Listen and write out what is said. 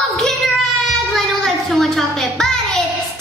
Kinder Eggs! I know that's too much chocolate, but it's